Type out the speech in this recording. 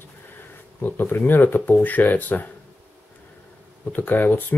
Вот, например, это получается вот такая вот смесь.